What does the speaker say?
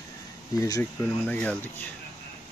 Yiyecek bölümüne geldik.